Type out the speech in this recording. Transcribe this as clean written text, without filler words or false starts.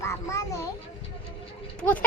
কোথায়?